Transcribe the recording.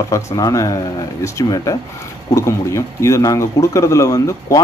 பர்ஃபெக்ஷனான எஸ்டிமேட்டை கொடுக்க முடியும். இதை நாங்கள் கொடுக்கறதுல வந்து.